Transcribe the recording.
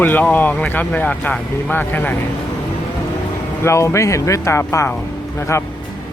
ฝุ่นละอองนะครับในอากาศมีมากแค่ไหน เราไม่เห็นด้วยตาเปล่านะครับ